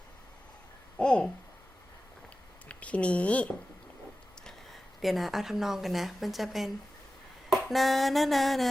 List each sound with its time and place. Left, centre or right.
0.9 s speech: centre
2.6 s speech: centre
4.4 s speech: centre
7.7 s a sound: centre